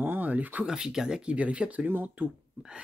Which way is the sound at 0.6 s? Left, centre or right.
Centre.